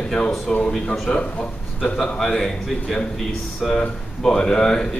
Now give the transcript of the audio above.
Jeg også, og vi kanskje, at dette er egentlig ikke en pris bare.